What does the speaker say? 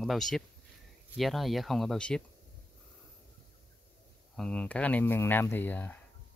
Có bao ship, giá đó là giá không có bao ship. Còn các anh em miền Nam thì.